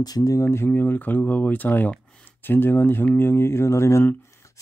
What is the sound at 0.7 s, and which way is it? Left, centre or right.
Speech, left.